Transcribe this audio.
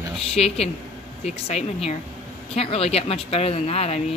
Shaking the excitement here. Can't really get much better than that.